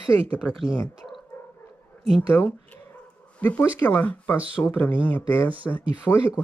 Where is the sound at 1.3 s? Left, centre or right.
Left.